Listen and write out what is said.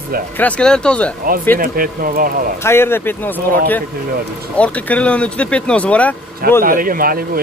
Краска lar toza. Ozgina пятно bor xolos. Qayerda пятно si bor, aka? Orqa крыло ni ichida пятно si bor, a? Bo'ldi. Kattaligi Malibu.